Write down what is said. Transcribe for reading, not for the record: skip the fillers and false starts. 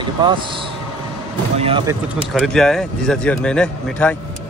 के पास। और यहाँ पे कुछ कुछ खरीद लिया है जीजा जी और मैंने मिठाई।